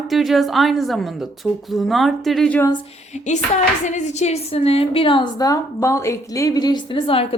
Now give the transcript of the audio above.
Arttıracağız. Aynı zamanda tokluğunu arttıracağız. İsterseniz içerisine biraz da bal ekleyebilirsiniz arkadaşlar.